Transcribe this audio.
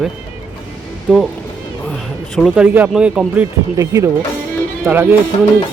তো 16 তারিখে আপনাকে কমপ্লিট দেখিয়ে দেবো। তার আগে একটুখানি।